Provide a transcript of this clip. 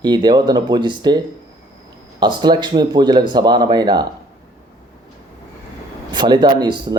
ఈ దేవతను పూజిస్తే అష్టలక్ష్మి పూజలకు సమానమైన ఫలితాన్ని ఇస్తుంది.